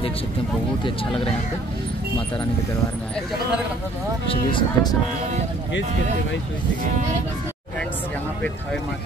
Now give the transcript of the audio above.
देख सकते हैं बहुत ही अच्छा लग रहा है यहाँ पे माता रानी के दरबार में आके। चलिए सब देख सकते हैं। फ्रेंड्स यहाँ पे थावे माँ।